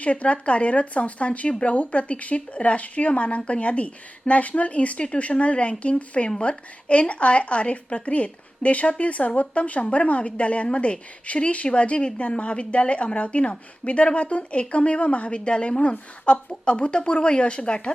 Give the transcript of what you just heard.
क्षेत्रात कार्यरत संस्थांची बहुप्रतीक्षित राष्ट्रीय मानांकन यादी, National Institutional Ranking Framework NIRF प्रक्रियेत देशातील सर्वोत्तम 100 महाविद्यालयांमध्ये श्री शिवाजी विज्ञान महाविद्यालय अमरावतीनं विदर्भातून एकमेव महाविद्यालय म्हणून अभूतपूर्व यश गाठत.